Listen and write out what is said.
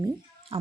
আমি।